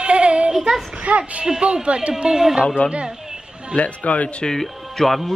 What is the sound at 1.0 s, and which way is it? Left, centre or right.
Speech, right.